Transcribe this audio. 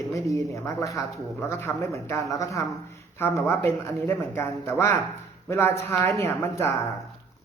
ไม่ดีเนี่ยมักราคาถูกแล้วก็ทำได้เหมือนกัน แล้วก็ทำแบบว่าเป็นอันนี้ได้เหมือนกัน แต่ว่าเวลาใช้เนี่ยมันจะ